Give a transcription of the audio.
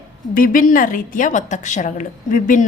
ವಿಭಿನ್ನ ರೀತಿಯ ಒತ್ತಕ್ಷರಗಳು. ವಿಭಿನ್ನ.